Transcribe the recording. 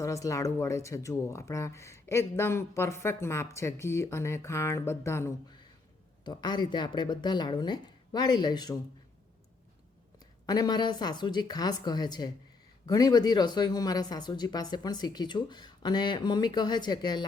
સરસ લાડુ વળે છે. જુઓ, આપણા એકદમ પરફેક્ટ માપ છે ઘી અને ખાંડ બધાનું. તો આ રીતે આપણે બધા લાડુને વાળી લઈશું. અને મારા સાસુજી ખાસ કહે છે, ઘણી બધી રસોઈ હું મારા સાસુજી પાસે પણ શીખી છું અને મમ્મી કહે છે કે.